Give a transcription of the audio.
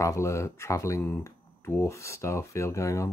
traveling dwarf style feel going on.